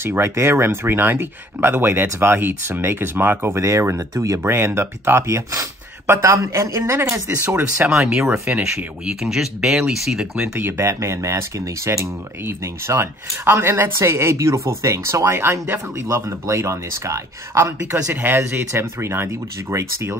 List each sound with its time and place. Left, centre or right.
0.0 s speech: right
8.0 s speech: centre
10.6 s speech: right
10.9 s speech: right
18.0 s speech: right